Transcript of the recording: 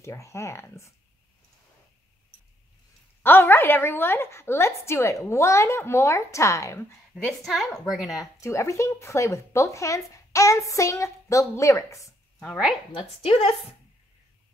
Your hands. All right, everyone, let's do it one more time. This time, we're gonna do everything, play with both hands, and sing the lyrics. All right, let's do this.